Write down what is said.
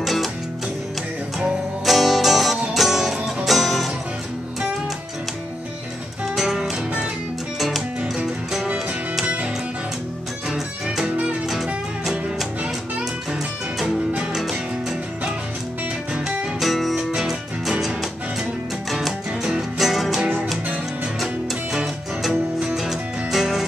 Give me hope.